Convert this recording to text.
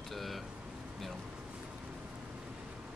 You know.